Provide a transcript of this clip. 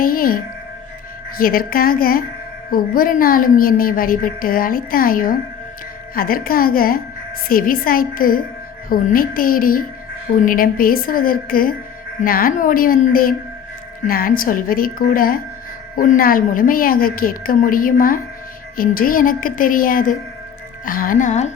எதற்காக ஒவ்வொரு நாளும் என்னை வழிபட்டு அழைத்தாயோ அதற்காக செவி சாய்த்து உன்னை தேடி உன்னிடம் பேசுவதற்கு நான் ஓடி வந்தேன். நான் சொல்வதை கூட உன்னால் முழுமையாக கேட்க முடியுமா என்று எனக்கு தெரியாது. ஆனால்.